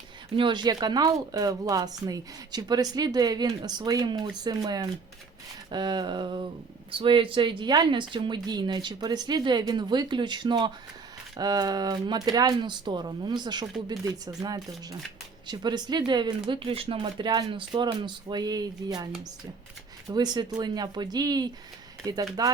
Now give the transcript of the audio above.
В нього ж є канал власний. Чи переслідує він своєю цією діяльністю медійною, чи переслідує він виключно матеріальну сторону? Ну, це щоб убідитися, знаєте вже. Чи переслідує він виключно матеріальну сторону своєї діяльності? Висвітлення подій і так далі.